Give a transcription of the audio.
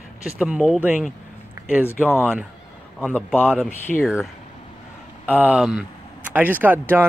Just the molding is gone on the bottom here. I just got done.